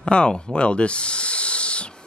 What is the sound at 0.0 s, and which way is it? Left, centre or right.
Speech, centre.